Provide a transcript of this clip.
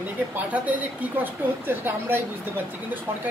একে পাঠাতে যে কী কষ্ট হচ্ছে সেটা আমরাই বুঝতে পারছি, কিন্তু সরকার।